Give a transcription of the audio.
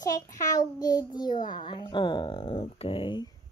Check how good you are. Oh, okay.